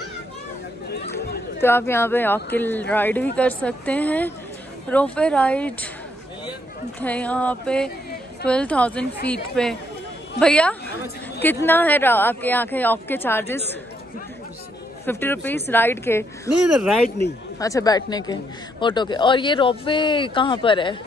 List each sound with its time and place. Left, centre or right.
1.6 s speech: centre
7.0 s speech: centre
15.0 s speech: centre
17.6 s speech: centre